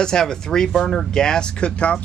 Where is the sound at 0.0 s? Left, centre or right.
Centre.